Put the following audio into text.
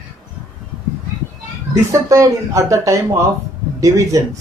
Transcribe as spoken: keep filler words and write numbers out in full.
Disappeared in at the time of divisions.